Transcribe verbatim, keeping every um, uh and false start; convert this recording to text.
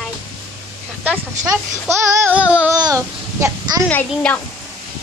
Whoa, whoa, whoa, whoa, whoa. Yep, I'm lighting down.